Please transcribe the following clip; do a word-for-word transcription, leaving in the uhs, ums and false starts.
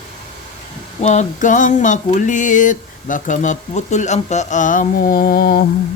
Huwag kang makulit, baka maputol ang paa mo.